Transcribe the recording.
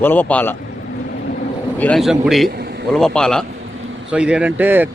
ఉలవపాళ్ల వీరాంజనేయ గుడి ఉలవపాళ్ల. సో ఇదేంటంటే